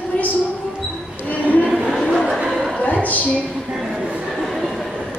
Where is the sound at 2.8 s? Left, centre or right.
Left.